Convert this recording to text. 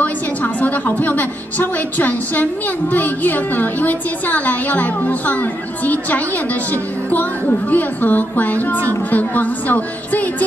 各位现场所有的好朋友们，稍微转身面对月河，因为接下来要来播放以及展演的是光舞月河环景灯光秀，所以接。